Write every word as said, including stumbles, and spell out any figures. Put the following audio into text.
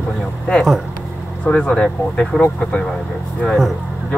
ことによって、はい、それぞれこうデフロックと言われるいわゆる両